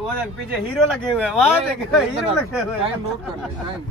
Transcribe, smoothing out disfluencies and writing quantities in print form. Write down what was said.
वो देख पीछे हीरो लगे हुए हैं, वहाँ देखो हीरो लगे हुए हैं। टाइम नोट कर ले, टाइम।